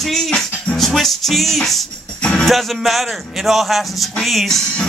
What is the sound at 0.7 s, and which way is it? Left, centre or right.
A man's voice, centre.